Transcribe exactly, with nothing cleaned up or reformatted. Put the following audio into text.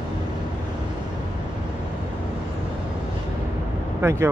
Thank you.